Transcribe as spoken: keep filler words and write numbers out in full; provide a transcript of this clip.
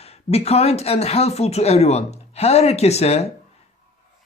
Be kind and helpful to everyone. Herkese.